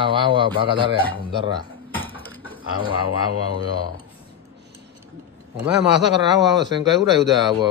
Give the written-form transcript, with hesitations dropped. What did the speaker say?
あうあうバカだれや、ほんだら。あうあうあうあうよ。お前も朝からあうあう1000回ぐらい言うだよ、あう。